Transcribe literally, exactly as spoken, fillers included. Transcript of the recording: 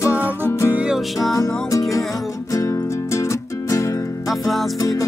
Falo que eu já não quero. A frase fica.